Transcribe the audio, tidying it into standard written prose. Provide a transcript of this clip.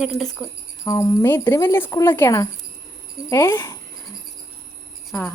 Secondary school. അമ്മേ, ഇത്രയും വലിയ സ്കൂളിലൊക്കെയാണോ? ഏ? ആ.